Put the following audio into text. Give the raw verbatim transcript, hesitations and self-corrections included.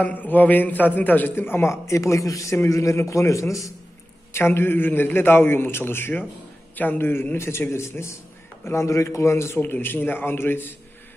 Ben Huawei'nin saatini tercih ettim ama Apple ekosistemi ürünlerini kullanıyorsanız kendi ürünleriyle daha uyumlu çalışıyor. Kendi ürününü seçebilirsiniz. Ben Android kullanıcısı olduğum için yine Android.